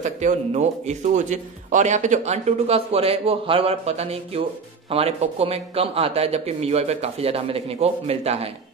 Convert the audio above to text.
सकते हो, no issues. और यहाँ पे जो AnTuTu का स्कोर है वो हर बार पता नहीं क्यों हमारे पोको में कम आता है, जबकि MIUI पे काफी ज्यादा हमें देखने को मिलता है।